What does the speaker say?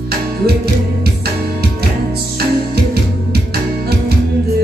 With things that you do.